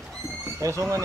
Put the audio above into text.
Eso.